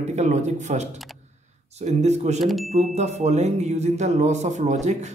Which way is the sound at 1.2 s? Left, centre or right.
Right.